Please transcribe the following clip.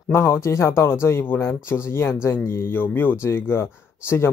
那好，接下来到了这一步呢，就是验证你有没有这个社交。